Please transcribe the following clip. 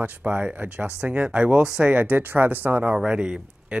Much by adjusting it. I will say I did try this on already. It